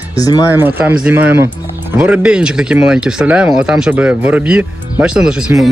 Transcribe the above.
Знімаємо, там знімаємо. Воробейничок такий маленький вставляємо, а там, щоб вороб'ї, бачите, там щось.